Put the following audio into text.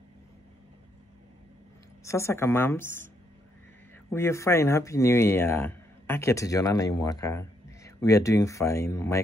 Sasa kamams, we are fine. Happy New Year. Aki hatujaonana hii mwaka. We are doing fine. My